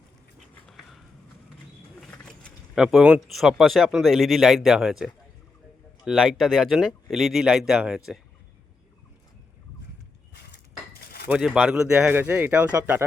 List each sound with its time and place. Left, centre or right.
2.7 s speech: centre
11.3 s speech: centre
12.1 s speech: right